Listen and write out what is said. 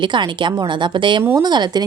കാണിക്കാൻ പോണത്. അപ്പോൾ ദേ 3 കലത്തിന്.